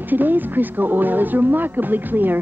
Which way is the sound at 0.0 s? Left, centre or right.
Right.